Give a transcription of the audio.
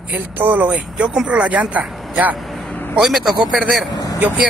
Él todo lo ve. Yo compro la llanta, ya. Hoy me tocó perder. Yo pierdo.